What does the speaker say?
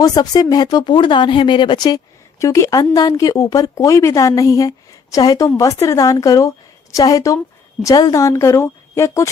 वो सबसे महत्वपूर्ण दान है मेरे बच्चे, क्योंकि अन्नदान के ऊपर कोई भी दान नहीं है। चाहे तुम वस्त्र दान करो, चाहे तुम जल दान करो या कुछ।